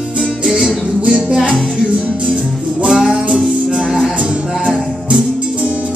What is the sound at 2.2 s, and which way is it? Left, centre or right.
Music, right.